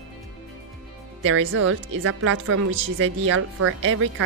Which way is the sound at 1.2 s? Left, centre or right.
Right.